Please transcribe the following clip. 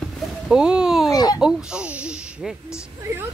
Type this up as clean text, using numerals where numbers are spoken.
Oh, shit.